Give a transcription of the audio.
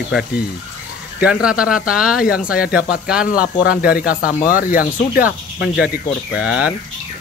Pribadi. Dan rata-rata yang saya dapatkan laporan dari customer yang sudah menjadi korban.